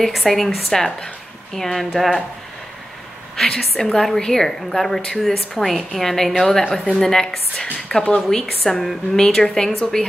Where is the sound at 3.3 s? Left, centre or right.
Centre.